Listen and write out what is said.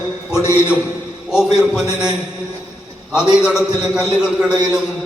പൊടിയിലും ഓഫീർ പൊന്നിനെ നദീതടത്തിലെ കല്ലുകൾക്കിടയിലും.